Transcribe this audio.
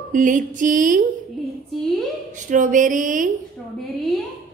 Litchi, Litchi, strawberry, strawberry.